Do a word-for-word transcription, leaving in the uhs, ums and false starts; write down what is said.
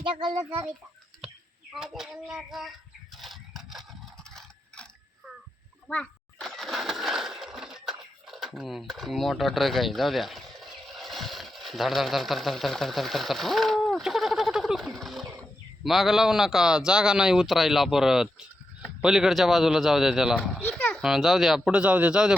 कलरचा बेटा, माझ्या कलरचा. हा, बस. हम्म, मोठा ट्रक आहे, जाऊ द्या. धड धड धड धड धड धड धड धड धड धड. मागं लावू नका, जागा नाही उतरायला परत. पलीकडच्या बाजूला जाऊ द्या त्याला. इथं. हां, जाऊ द्या, पुढे जाऊ द्या, जाऊ द्या.